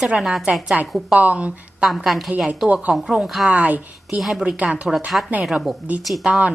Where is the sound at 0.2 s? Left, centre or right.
Centre.